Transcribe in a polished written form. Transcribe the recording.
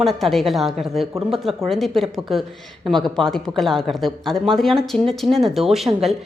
தடைகள் ஆகிறது, குடும்பத்தில் குழந்தை பிறப்புக்கு நமக்கு பாதிப்புகள் ஆகிறது, அது மாதிரியான சின்ன சின்ன இந்த தோஷங்கள்.